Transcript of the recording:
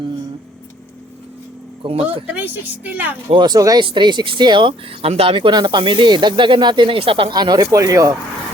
Kung 360 lang. Oh, so guys, 360 oh. Ang dami ko na napamili. Dagdagan natin ng isa pang ano, repolyo.